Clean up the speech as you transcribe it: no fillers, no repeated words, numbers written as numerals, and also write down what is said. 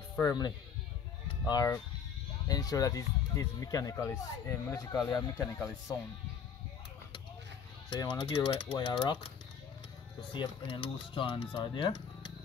Firmly, or ensure that it is mechanically, electrically and mechanically sound. So you want to give the wire a rock to see if any loose strands are there.